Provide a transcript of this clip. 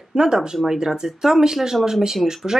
No dobrze, moi drodzy, to myślę, że możemy się już pożegnać.